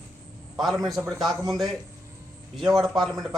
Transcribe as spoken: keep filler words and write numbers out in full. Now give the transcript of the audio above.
Parliament సభ్యుడు కాకముందే Vijayawada parliament.